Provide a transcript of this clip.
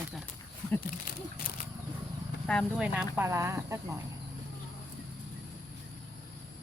จ้ะ ตามด้วยน้ำปลาร้าสักหน่อย